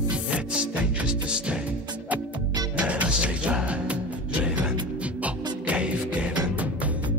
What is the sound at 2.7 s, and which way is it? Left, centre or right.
Music, right.